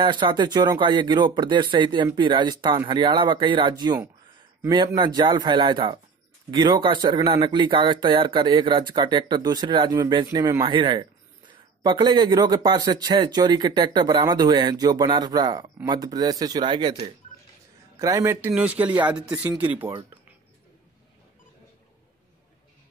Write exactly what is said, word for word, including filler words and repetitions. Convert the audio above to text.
शातिर चोरों का ये गिरोह प्रदेश सहित एम पी, राजस्थान, हरियाणा व कई राज्यों में अपना जाल फैलाया था। गिरोह का सरगना नकली कागज तैयार कर एक राज्य का ट्रैक्टर दूसरे राज्य में बेचने में माहिर है। पकड़े गए गिरोह के पास से छह चोरी के ट्रैक्टर बरामद हुए हैं, जो बनारस मध्य प्रदेश से चुराए गए थे। Crime eighteen news के लिए आदित्य सिंह की रिपोर्ट।